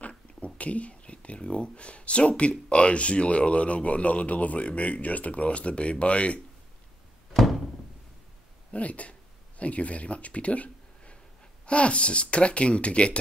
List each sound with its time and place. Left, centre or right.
0.4 s speech: left
7.3 s thunk: centre
8.7 s speech: left